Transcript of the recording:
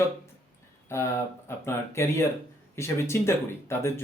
আপনার ক্যারিয়ার হিসেবে চিন্তা করি, তাদের।